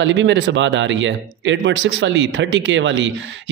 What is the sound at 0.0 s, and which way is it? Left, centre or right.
Speech, right.